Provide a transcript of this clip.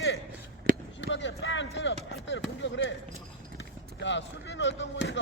심하게 빵 때려, 빵 때려, 공격을 해. 자, 수비는 어떤 거인가?